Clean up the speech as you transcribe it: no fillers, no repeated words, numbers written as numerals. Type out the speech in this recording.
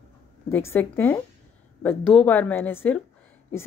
देख सकते हैं, बस 2 बार मैंने सिर्फ इसे।